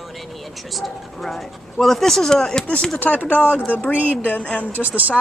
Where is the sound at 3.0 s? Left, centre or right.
Left.